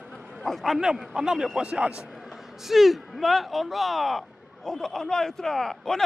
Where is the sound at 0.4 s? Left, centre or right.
Centre.